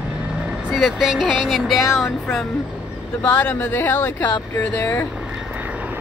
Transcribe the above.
See the thing hanging down from the bottom of the helicopter there.